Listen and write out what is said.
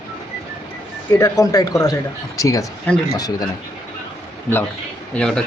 এটা কম টাইট করা আছে এটা। ঠিক আছে। হ্যান্ডেল। অসুবিধা নেই। লাউড এই জায়গাটা।